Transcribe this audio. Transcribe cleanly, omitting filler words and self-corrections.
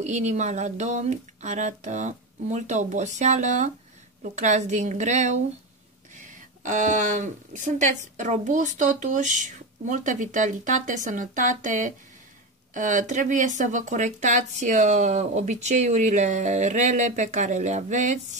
Inima la domni arată multă oboseală, lucrați din greu, sunteți robust totuși, multă vitalitate, sănătate, trebuie să vă corectați obiceiurile rele pe care le aveți.